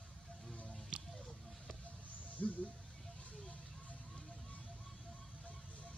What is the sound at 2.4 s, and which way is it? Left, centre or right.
Music, left.